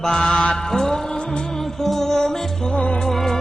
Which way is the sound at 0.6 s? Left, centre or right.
Centre.